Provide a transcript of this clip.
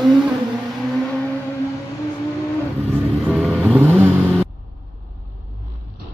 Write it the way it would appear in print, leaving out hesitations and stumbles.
(no speech)